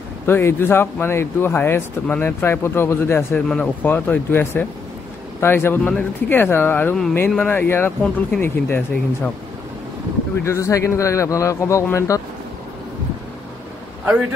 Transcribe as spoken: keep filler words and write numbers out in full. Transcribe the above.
তো এইটো চাওক, মানে এইটো হায়েষ্ট মানে ট্ৰাইপডৰ ওপৰত যদি আছে, মানে ওখ, তো এইটোৱে আছে। তাৰ হিচাপত মানে এইটো ঠিকে আছে। আৰু মেইন মানে ইয়াৰ কণ্ট্ৰলখিনি এইখিনিতে আছে, এইখিনি চাওক। ভিডিঅ'টো চাই কেনেকুৱা লাগিলে আপোনালোকে ক'ব কমেণ্টত। আৰু এইটো।